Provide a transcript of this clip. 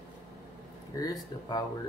Here is the power.